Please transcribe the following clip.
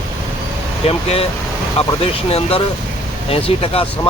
કેમ કે આ પ્રદેશની અંદર 80% સમાજ.